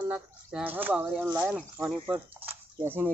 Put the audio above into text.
ઝાડ હે બાવળિયાનું લાવે ને, આની ઉપર બેસીને.